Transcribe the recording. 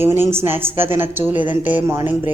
Evening స్నాక్స్గా తినచ్చు, లేదంటే morning.